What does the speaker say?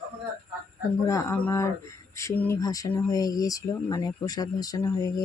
বন্ধুরা, আমার সিন্নি ভাসানো হয়ে গিয়েছিল, মানে প্রসাদ ভাসানো হয়ে গিয়ে।